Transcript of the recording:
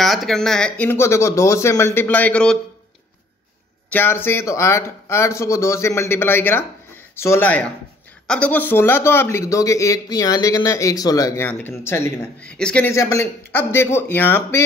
याद करना है इनको। देखो 2 से मल्टीप्लाई करो 4 से तो 8, 800 को 2 से मल्टीप्लाई करा 16 आया। अब देखो 16 तो आप लिख दोगे, एक तो यहाँ लिखना है, एक 16 यहाँ लिखना, 6 लिखना है, इसके नीचे अपन अब देखो यहाँ पे।